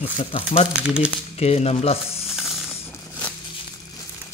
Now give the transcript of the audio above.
Musnad Ahmad jilid ke-16.